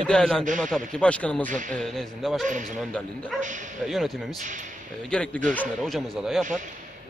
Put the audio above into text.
Değerlendirme tabii ki başkanımızın nezdinde, başkanımızın önderliğinde yönetimimiz gerekli görüşmeleri hocamızla da yapar.